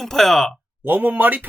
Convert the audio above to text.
파야. 웜은 말이.